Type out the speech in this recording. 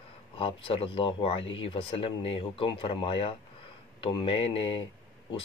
आप सल्लल्लाहु अलैहि वसल्लम ने हुक्म फरमाया तो मैंने उस।